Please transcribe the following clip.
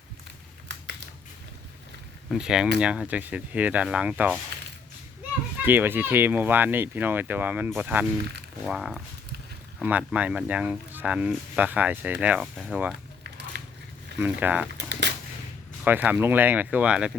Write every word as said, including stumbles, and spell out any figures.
มันแข็งมันยังเราจะสิเทด้านหลังต่อ กี้ว่าสิเทเมื่อวานนี้พี่น้องเอ้ยแต่ว่ามันบ่ทันเพราะว่า มัดไม้มัดหยังสานตาข่ายใส่แล้วก็คือว่า มันก็ ค่อยค่ำลงแลงแหละคือว่าแหล้ว